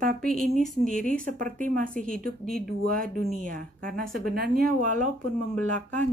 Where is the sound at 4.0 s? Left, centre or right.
Right.